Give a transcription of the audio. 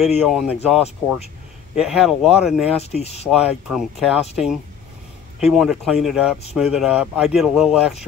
Video on the exhaust ports. It had a lot of nasty slag from casting. He wanted to clean it up, smooth it up. I did a little extra.